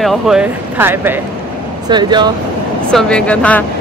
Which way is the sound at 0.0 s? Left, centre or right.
Centre.